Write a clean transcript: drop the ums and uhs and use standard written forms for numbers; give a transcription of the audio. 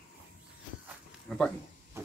Nampak ni?